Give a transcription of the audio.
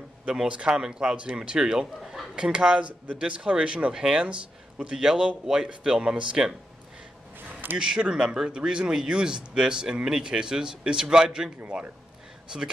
the most common cloud seeding material, can cause the discoloration of hands with the yellow-white film on the skin. You should remember the reason we use this in many cases is to provide drinking water. So the